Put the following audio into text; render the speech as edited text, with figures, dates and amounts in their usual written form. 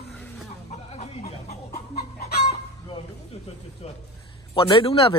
Bọn đấy đúng là phải.